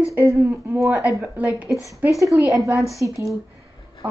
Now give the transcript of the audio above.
Is more like it's basically advanced CPU.